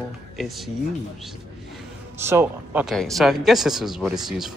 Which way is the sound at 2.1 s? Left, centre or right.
Centre.